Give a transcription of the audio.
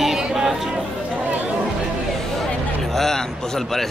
Pues al parecer.